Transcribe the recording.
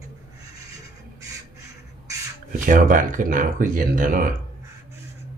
แถวบ้านคือหนาวคือเย็นแท้เนาะ